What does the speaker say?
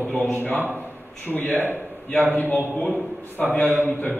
Drążka, czuję, jaki opór stawiają mi te